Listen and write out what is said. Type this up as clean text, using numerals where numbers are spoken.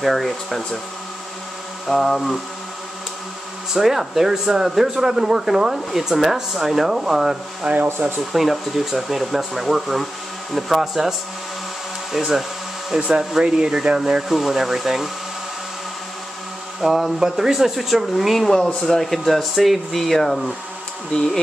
Very expensive. So yeah, there's what I've been working on. It's a mess, I know. I also have some cleanup to do because I've made a mess of my workroom in the process. There's that radiator down there cooling everything. But the reason I switched over to the Meanwell is so that I could save the